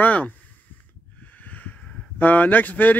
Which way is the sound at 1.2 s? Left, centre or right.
Left.